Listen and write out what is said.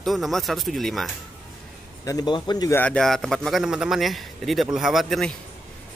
Nomor 175. Dan di bawah pun juga ada tempat makan teman-teman ya. Jadi tidak perlu khawatir nih.